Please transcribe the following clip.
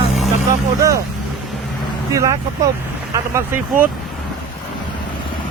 จับจองออเดอร์ ที่ร้านข้าวต้มอันดามันซีฟู้ด